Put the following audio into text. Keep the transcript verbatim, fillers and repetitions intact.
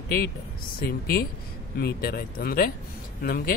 Eight centimeter ಆಯಿತು. ಅಂದರೆ ನಮಗೆ.